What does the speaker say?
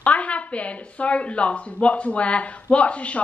I have been so lost with what to wear, what to shop.